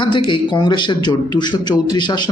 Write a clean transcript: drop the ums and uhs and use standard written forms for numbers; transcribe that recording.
থেকেই কংগ্রেসের জোট 234 আসন।